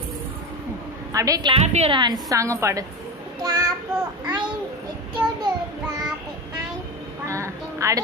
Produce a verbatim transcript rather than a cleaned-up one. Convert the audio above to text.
அப்படியே clap your hands சாங்கும் பாடு. ஆ, அடுத்து.